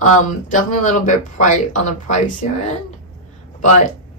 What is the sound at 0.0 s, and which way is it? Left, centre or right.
Speech, left.